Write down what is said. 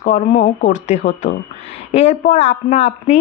কর্ম করতে হতো। এরপর আপনা আপনি।